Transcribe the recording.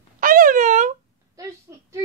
I don't know. There's